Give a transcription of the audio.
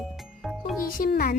호기심 많은.